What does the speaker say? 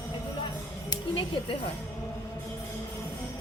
এগুলো কিনে খেতে হয়।